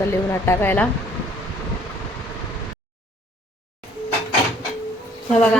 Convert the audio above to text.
चालले उन्हात टाकायला. हे बघा.